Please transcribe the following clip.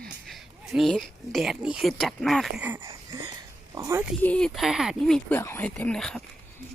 นี่แดดนี่คือจัดมากนะฮะ อ๋อที่ชายหาดนี่มีเปลือกหอยเต็มเลยครับ